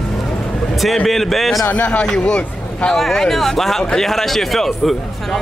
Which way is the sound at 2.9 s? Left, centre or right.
Centre.